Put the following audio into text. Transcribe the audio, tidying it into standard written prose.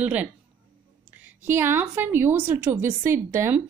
He often used to visit them.